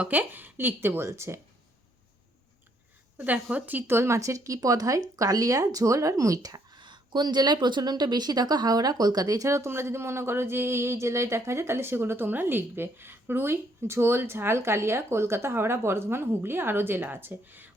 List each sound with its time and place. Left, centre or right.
0.0 s speech: right
3.2 s speech: centre